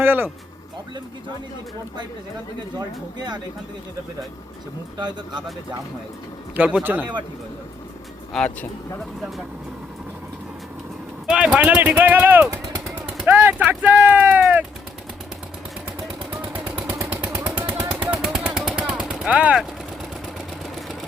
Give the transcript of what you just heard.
হয়ে গেল। প্রবলেম কিছু হয়নি, যে কোন পাইপটা যেখান থেকে জল ঢোকে আর এখান থেকে যেটা বেরোয়, সে মুখটা হয়তো কাদাতে জাম হয়ে গেছে। জল পড়ছে না? এবার ঠিক হয়ে যাবে। আচ্ছা ভাই, ফাইনালি ঠিক হয়ে গেল। সাকসেস। হ্যাঁ।